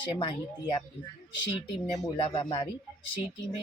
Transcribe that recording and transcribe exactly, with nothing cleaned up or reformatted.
માહિતી આપી. શી ટીમને બોલાવવામાં આવી. શી ટીમે.